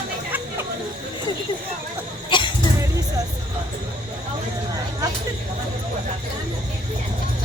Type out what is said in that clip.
Sasa.